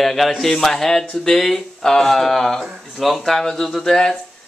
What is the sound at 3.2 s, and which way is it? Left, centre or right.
Speech, centre.